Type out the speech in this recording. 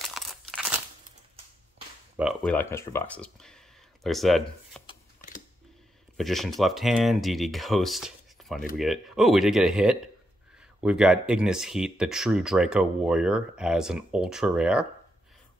But we like mystery boxes. Like I said, Magician's Left Hand, DD Ghost. Funny we get it. Oh, we did get a hit. We've got Ignis Heat, the True Draco Warrior, as an ultra rare.